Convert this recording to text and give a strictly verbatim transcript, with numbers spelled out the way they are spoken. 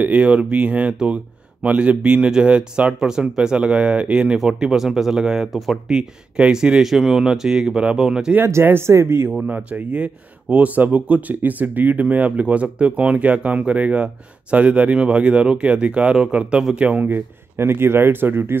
ए और बी हैं तो मान लीजिए बी ने जो है साठ परसेंट पैसा लगाया है, ए ने फोर्टी परसेंट पैसा लगाया है, तो फोर्टी क्या इसी रेशियो में होना चाहिए कि बराबर होना चाहिए या जैसे भी होना चाहिए, वो सब कुछ इस डीड में आप लिखवा सकते हो। कौन क्या काम करेगा, साझेदारी में भागीदारों के अधिकार और कर्तव्य क्या होंगे, यानी कि राइट्स और ड्यूटीज।